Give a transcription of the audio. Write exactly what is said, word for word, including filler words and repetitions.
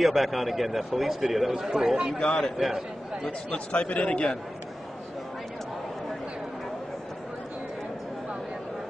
Back on again, that police video, that was cool. You got it. Yeah. Let's let's type it in again.